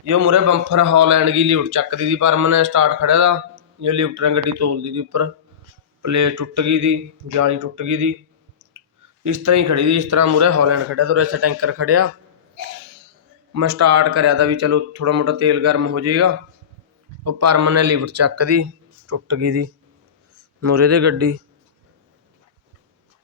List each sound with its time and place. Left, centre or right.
0.1 s a man's voice: right
9.2 s a man's voice: right
13.5 s a man's voice: right